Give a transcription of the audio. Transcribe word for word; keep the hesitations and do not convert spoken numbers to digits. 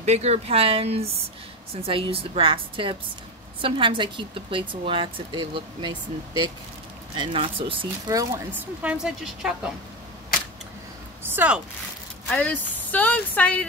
Bigger pens, since I use the brass tips. Sometimes I keep the plates of wax if they look nice and thick and not so see-through, and sometimes I just chuck them. So, I was so excited.